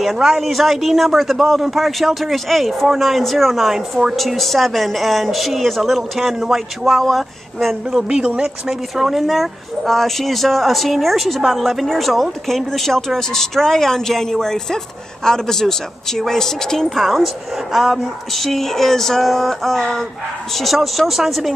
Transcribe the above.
And Riley's ID number at the Baldwin Park Shelter is A4909427, and she is a little tan and white Chihuahua and little beagle mix maybe thrown in there. She's a senior. She's about 11 years old. Came to the shelter as a stray on January 5th out of Azusa. She weighs 16 pounds. She shows signs of being